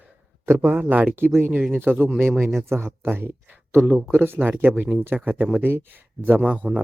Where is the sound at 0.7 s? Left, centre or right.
Right.